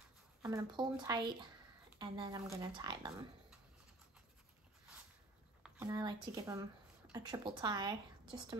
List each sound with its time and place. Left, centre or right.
0.4 s speech: centre
5.6 s a sound: centre
6.2 s a woman's voice: centre